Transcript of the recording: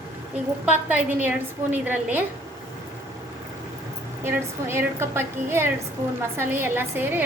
ಈಗ ಉಪ್ಪು ಹಾಕ್ತಾಯಿದ್ದೀನಿ 2 ಸ್ಪೂನ್. ಇದರಲ್ಲಿ 2 ಸ್ಪೂನ್, 2 ಕಪ್ ಅಕ್ಕಿಗೆ 2 ಸ್ಪೂನ್ ಮಸಾಲೆ ಎಲ್ಲ ಸೇರಿ.